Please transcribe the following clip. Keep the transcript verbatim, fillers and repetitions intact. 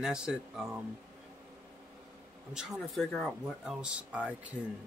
That's it. Um, I'm trying to figure out what else I can.